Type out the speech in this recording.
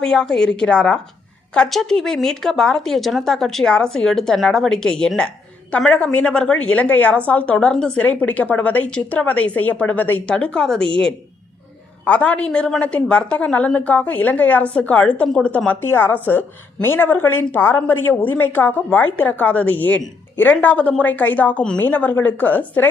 இருக்கிறாரா? கச்சத்தீவை மீட்க பாரதிய ஜனதா கட்சி அரசு எடுத்த நடவடிக்கை என்ன? தமிழக மீனவர்கள் இலங்கை அரசால் தொடர்ந்து சிறைப்பிடிக்கப்படுவதை, சித்திரவதை செய்யப்படுவதை தடுக்காதது ஏன்? அதானி நிறுவனத்தின் வர்த்தக நலனுக்காக இலங்கை அரசுக்கு அழுத்தம் கொடுத்த மத்திய அரசு மீனவர்களின் பாரம்பரிய உரிமைக்காக வாய் திறக்காதது ஏன்? இரண்டாவது முறை கைதாகும் மீனவர்களுக்கு சிறை